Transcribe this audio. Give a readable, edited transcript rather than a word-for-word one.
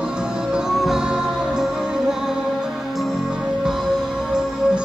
Go round and round.